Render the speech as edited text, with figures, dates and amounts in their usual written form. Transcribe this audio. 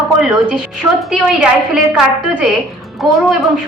করলো যে সত্যি ওই রাইফেলের কার্তুজে গরু এবং